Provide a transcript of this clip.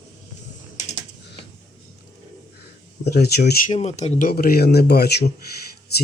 До речі, очима так добре я не бачу.